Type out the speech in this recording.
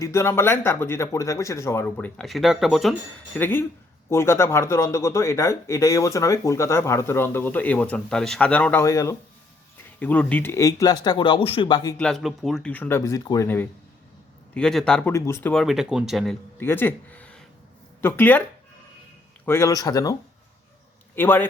দ্বিতীয় number line, তারপর যেটা পড়ে থাকবে সেটা সবার উপরে, আর সেটাও একটা বচন, সেটা কি? কলকাতা ভারতের অন্তর্গত, এটা এ বচন হবে, কলকাতা হয় ভারতের অন্তর্গত এ বচন। তাহলে সাজানোটা হয়ে গেল। এগুলো এই ক্লাসটা করে অবশ্যই বাকি ক্লাসগুলো ফুল টিউশনটা ভিজিট করে নেবে, ঠিক আছে? তারপরেই বুঝতে পারবে এটা কোন চ্যানেল, ঠিক আছে? তো ক্লিয়ার হয়ে গেল সাজানো। এবারে।